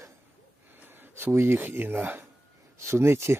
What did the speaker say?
Своїх і на суниці.